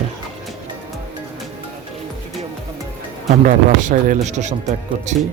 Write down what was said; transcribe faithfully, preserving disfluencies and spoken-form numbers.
আমরা Rajshahi rail station ত্যাগ করছি।